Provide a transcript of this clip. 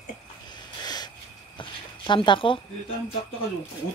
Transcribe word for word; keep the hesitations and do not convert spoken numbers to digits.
담 닦어? 땀 닦아가지고.